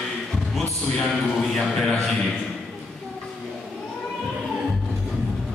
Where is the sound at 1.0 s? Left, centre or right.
Centre.